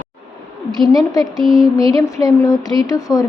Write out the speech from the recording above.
గిన్నెను పెట్టి మీడియం ఫ్లేమ్లో 3 to 4.